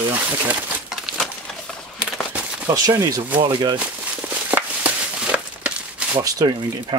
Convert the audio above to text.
Okay. I was showing these a while ago while stirring them and getting power.